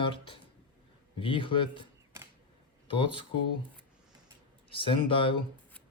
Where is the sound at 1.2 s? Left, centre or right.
Centre.